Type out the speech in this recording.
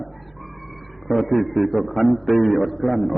ข้อที่สี่ก็ขันตีอดกลั้น